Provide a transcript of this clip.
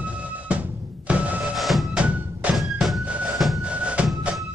(no speech)